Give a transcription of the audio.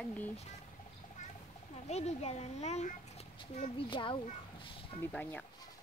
Lagi. Tapi di jalanan lebih jauh. Lebih banyak.